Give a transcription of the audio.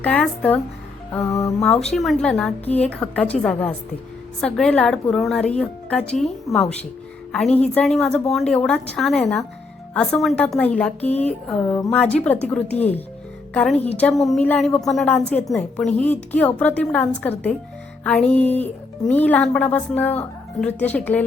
काय असतं, मावशी म्हटलं ना की एक हक्काची जागा असते, सगळे लाड पुरवणारी हक्काची मावशी. आणि हिचा आणि माझं बॉन्ड एवढा छान आहे ना, असं म्हणतात ना हिला की माझी प्रतिकृती येईल, कारण हिच्या मम्मीला आणि पप्पांना डान्स येत नाही, पण ही इतकी अप्रतिम डान्स करते. आणि मी लहानपणापासून नृत्य शिकलेले.